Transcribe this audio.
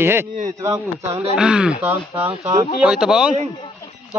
He. Koi tabang.